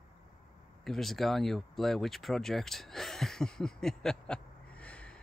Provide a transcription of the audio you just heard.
Give us a go on your Blair Witch Project.